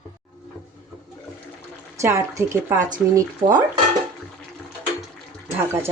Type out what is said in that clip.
4 থেকে 5 মিনিট পর ঢাকা।